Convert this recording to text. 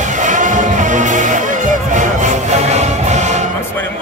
I'm sweating.